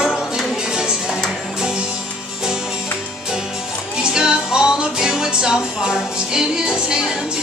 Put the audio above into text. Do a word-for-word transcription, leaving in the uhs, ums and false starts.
In his hands. He's got all of you at South Farms in his hands.